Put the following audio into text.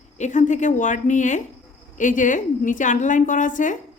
এখান থেকে ওয়ার্ড নিয়ে এই যে নিচে আন্ডারলাইন করা আছে।